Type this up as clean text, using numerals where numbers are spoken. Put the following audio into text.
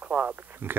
Clubs.